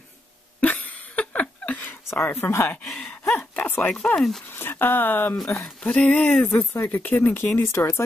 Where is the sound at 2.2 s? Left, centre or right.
Left.